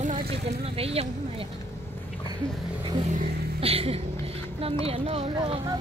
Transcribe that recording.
Nó chỉ cho nó bé giống mà vậy. Nó miệng nó luôn.